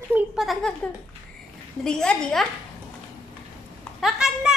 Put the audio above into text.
May patagaga. Di ah, di ah. Akan na!